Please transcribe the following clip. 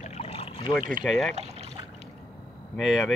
Toujours avec le kayak, mais avec